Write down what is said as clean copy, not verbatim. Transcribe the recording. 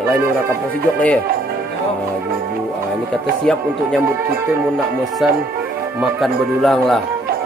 Lah ini orang kampung Sijok lah ya. Ibu, ini kata siap untuk nyambut kita mau nak mesan makan bedulang lah.